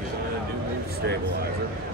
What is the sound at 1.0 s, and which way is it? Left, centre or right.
Speech, right.